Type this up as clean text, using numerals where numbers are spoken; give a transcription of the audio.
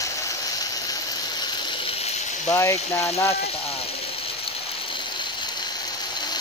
Bike na nasa taas.